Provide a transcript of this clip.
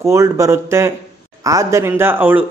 Cold ಬರುತ್ತೆ. ಆದ್ದರಿಂದ ಅವಳು.